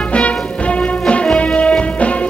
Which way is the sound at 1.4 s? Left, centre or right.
Left.